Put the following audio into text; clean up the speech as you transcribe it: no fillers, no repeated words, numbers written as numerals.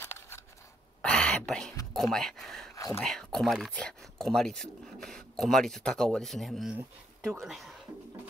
ああ、やっぱり、駒や、駒や、駒率や、駒率、駒率高尾ですね。うん。っていうかね。